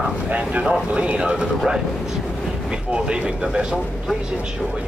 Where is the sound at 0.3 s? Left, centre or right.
Right.